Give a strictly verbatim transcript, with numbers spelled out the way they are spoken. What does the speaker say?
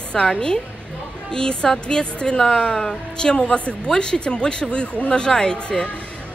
Сами. И, соответственно, чем у вас их больше, тем больше вы их умножаете.